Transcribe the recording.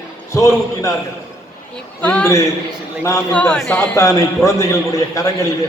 சோறு ஊட்டினார்கள். இன்று நாம் இந்த சாத்தானை குழந்தைகளுடைய கரங்களிலே.